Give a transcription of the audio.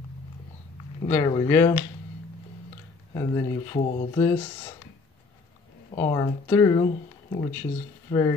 There we go. And then you pull this arm through, which is very